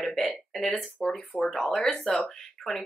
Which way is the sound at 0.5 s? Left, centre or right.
Centre.